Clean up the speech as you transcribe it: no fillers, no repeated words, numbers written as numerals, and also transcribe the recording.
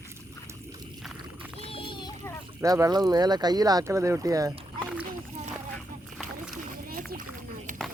വെള്ളം മേലെ കയ്യിലാക്കണത് ദേവുട്ടിയെ. ഒരു സിഗരറ്റ്.